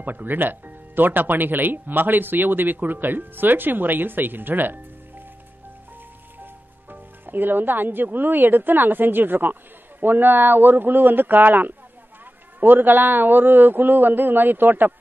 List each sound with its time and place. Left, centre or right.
0.0 s speech: right
6.4 s speech: right